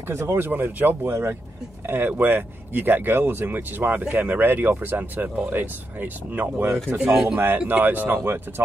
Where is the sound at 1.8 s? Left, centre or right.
Right.